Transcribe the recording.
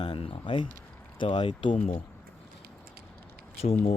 Okay? Ito ay Tumo. Sumo.